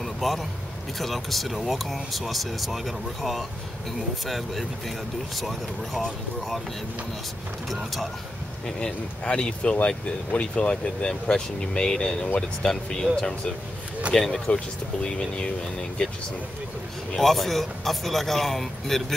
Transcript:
The bottom because I'm considered a walk-on, so I said, so I got to work hard and move fast with everything I do. So I got to work hard and work harder than everyone else to get on top. And how do you feel like, what do you feel like the impression you made and what it's done for you in terms of getting the coaches to believe in you and get you some, you know, I feel like I made a big